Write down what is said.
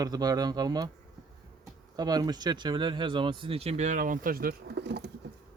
Bahardan kalma. Kabarmış çerçeveler her zaman sizin için birer avantajdır.